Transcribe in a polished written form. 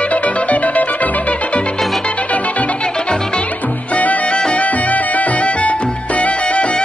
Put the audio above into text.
(no speech)